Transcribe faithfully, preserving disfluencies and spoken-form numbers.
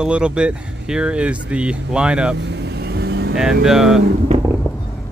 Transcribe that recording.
A little bit. Here is the lineup, and uh,